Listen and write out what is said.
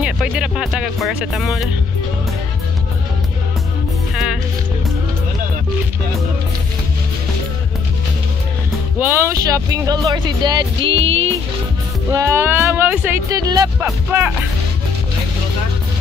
Nya, pwede ra pahatagag paracetamol. Ha? Wow, shopping galore si Daddy. Wow, excited la, Papa.